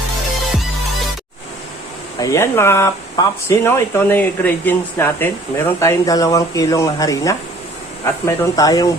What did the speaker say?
Ayan mga papsi, no? Ito na yung ingredients natin. Meron tayong 2 kilong harina at meron tayong